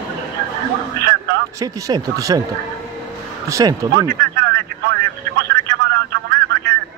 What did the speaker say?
Mi senta? Sì, ti sento, ti sento. Ti sento, dimmi. Poi ti piace la legge, poi ti posso richiamare un altro momento perché.